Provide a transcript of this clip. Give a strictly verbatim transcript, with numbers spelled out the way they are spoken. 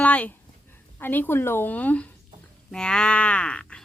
อะไร อันนี้คุณหลง เนี่ย